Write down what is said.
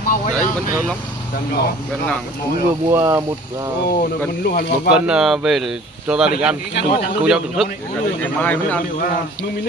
Đấy, vẫn thơm lắm. Cũng vừa mua một cân về để cho gia đình ăn, cùng nhau thưởng thức. Ngày mai vẫn ăn.